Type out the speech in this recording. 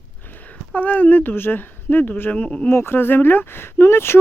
Але не дуже мокра земля. Ну нічого.